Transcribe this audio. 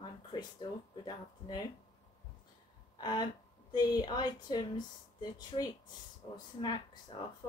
I'm Crystal. Good afternoon. The items, the treats or snacks are